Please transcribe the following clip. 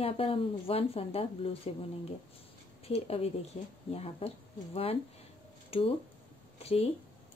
यहाँ पर हम 1 फंदा ब्लू से बुनेंगे। फिर अभी देखिए यहाँ पर 1 2 3।